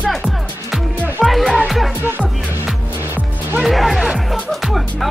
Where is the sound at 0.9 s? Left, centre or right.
Right.